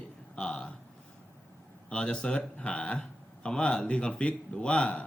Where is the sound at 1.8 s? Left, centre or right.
Centre.